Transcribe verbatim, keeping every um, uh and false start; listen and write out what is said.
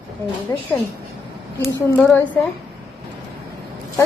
এই যে দেখছেন কি সুন্দর হয়েছে।